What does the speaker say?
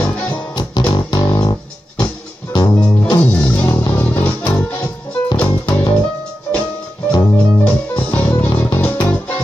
(no speech)